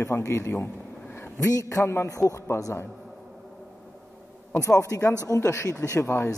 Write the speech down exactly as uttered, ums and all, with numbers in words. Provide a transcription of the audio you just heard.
Evangelium. Wie kann man fruchtbar sein? Und zwar auf die ganz unterschiedliche Weise.